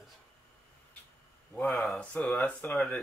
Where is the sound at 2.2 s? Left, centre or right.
Left.